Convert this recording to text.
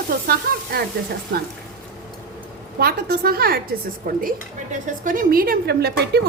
సహా యాడ్ చేసేస్తున్నాను. వాటర్తో సహా యాడ్ చేసేసుకోండి. పెట్టేసేసుకొని మీడియం ఫ్లేమ్లో పెట్టి.